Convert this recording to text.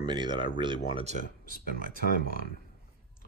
Mini that I really wanted to spend my time on.